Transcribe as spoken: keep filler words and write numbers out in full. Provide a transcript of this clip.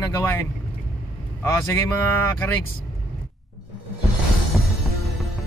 Na gawain. O, sige mga karigs.